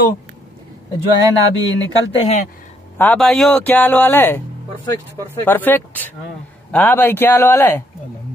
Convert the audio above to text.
जो है ना, अभी निकलते हैं। हाँ भाइयों, क्या हाल वाल है? Perfect, perfect. Perfect. हाँ भाई, क्या हाल वाल है?